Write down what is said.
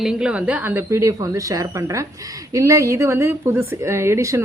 லிங்கில் வந்து அந்த பிடிஎஃப் வந்து ஷேர் பண்ணுறேன். இல்லை இது வந்து புதுசு எடிஷன்.